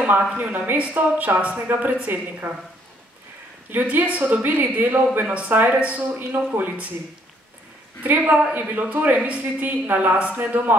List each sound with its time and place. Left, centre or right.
0.0 s a woman's voice: right
3.9 s a woman's voice: right
6.1 s speech: right
8.0 s speech: right